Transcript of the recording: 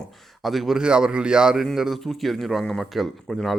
அதுக்கு பிறகு அவர்கள் யாருங்கிறத தூக்கி எறிஞ்சிருவாங்க மக்கள் கொஞ்ச நாள்.